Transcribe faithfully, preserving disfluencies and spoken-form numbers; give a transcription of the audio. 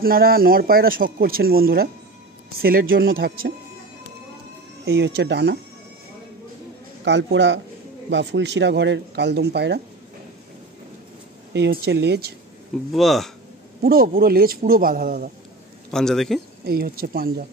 আপনারা নর পায়রা শখ করছেন বন্ধুরা, সেলের জন্য থাকছে। এই হচ্ছে ডানা, কালপোড়া বা ফুলশিরা ঘরের কালদম পায়রা। এই হচ্ছে লেজ। বাহ, পুরো পুরো লেজ পুরো বাঁধা দাদা। পাঞ্জা দেখি। এই হচ্ছে পাঞ্জা।